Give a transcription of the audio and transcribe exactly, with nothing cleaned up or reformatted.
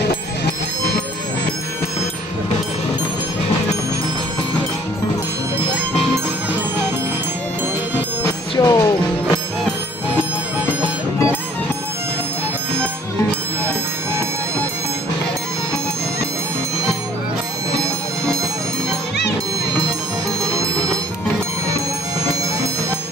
Show.